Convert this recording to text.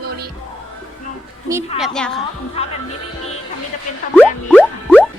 มีแบบเนี้ยค่ะ ถุงเท้าแบบนี้ไม่มีค่ะมีแต่เป็นประมาณนี้ค่ะ